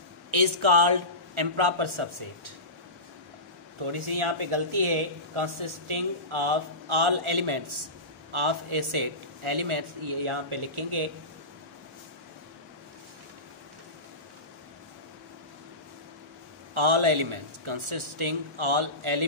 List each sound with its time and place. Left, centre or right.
0.3 s speech: right
3.8 s speech: right
16.7 s speech: right